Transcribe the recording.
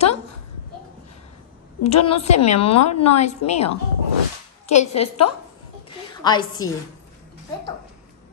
Yo no sé, mi amor, no es mío. ¿Qué es esto? Ay, sí.